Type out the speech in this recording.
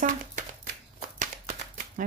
Ça.